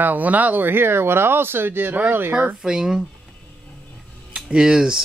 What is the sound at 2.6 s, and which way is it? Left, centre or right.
Speech, centre.